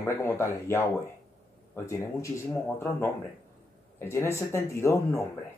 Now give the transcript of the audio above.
Nombre como tal es Yahweh. Pues tiene muchísimos otros nombres. Él tiene 72 nombres.